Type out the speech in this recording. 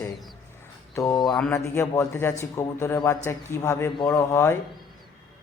তো আপনাদিকে বলতে চাচ্ছি কবুতরের বাচ্চা কিভাবে বড় হয়।